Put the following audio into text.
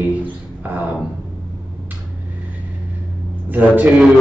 The two